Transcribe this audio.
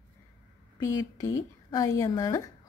PTI എന്നാണ്.